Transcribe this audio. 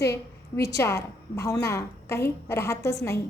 विचार, भावना काही राहतच नाही.